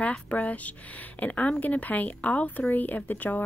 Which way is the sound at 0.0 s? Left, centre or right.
Left.